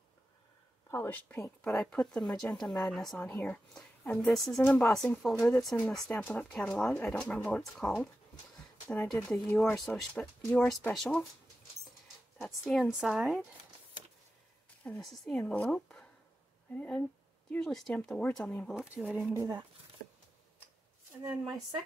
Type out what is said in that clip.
Polished pink, but I put the Magenta Madness on here. And this is an embossing folder that's in the Stampin' Up! Catalog. I don't remember what it's called. Then I did the You Are Special. That's the inside. And this is the envelope. I usually stamp the words on the envelope too. I didn't do that. And then my second